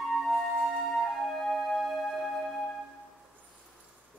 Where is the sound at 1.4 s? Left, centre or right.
Centre.